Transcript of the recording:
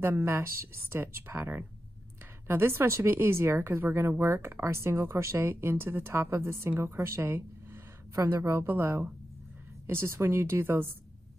The mesh stitch pattern. Now this one should be easier because we're going to work our single crochet into the top of the single crochet from the row below. It's just when you do those